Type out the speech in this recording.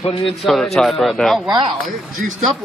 Put it inside. Prototype right now. Oh wow, it juiced up.